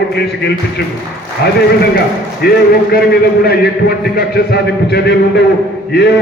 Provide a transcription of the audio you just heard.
ఓట్లేసి గెలిపించరు. అదేవిధంగా ఏ ఒక్కరి మీద కూడా ఎటువంటి కక్ష సాధింపు చర్యలు ఉండవు. ఏ